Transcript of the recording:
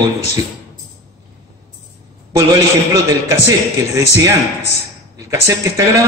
Evolución. Vuelvo al ejemplo del cassette que les decía antes. El cassette que está grabado.